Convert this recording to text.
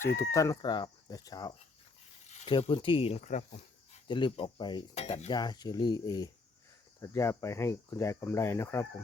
สีทุกท่านนะครับแต่เช้า เคลียร์พื้นที่นะครับผมจะรีบออกไปตัดหญ้าเชอรี่เอ ตัดหญ้าไปให้คุณยายกำไรนะครับผม